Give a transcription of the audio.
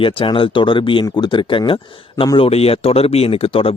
Channel தொடர்பு எண் கொடுத்துருக்கேங்க. நம்மளுடைய தொடர்பு எண்ணுக்கு தொடர்பு.